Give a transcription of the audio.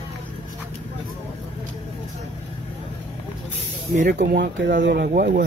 Mire cómo ha quedado la guagua.